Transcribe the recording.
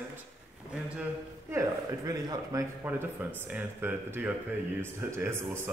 And yeah, it really helped make quite a difference, and the DOP used it as also